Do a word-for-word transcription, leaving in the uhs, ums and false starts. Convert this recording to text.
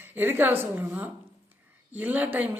எதுக்காக சொல்கிறேன்னா, எல்லா டைம்லையும்.